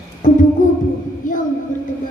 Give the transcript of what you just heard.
Kupu-kupu yang bertebaran.